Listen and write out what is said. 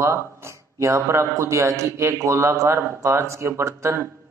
यहाँ पर आपको दिया है कि एक गोलाकार कांच के बर्तन।